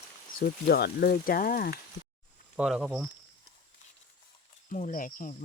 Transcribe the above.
สุดยอดเลยจ้า พอแล้วครับผม หมู่แหลกแหก